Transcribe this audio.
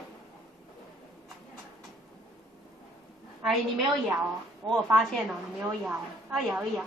阿姨，你没有摇，我有发现哦，你没有摇，要摇一摇。